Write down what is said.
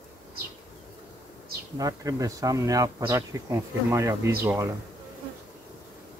Dar trebuie să am neapărat și confirmarea vizuală.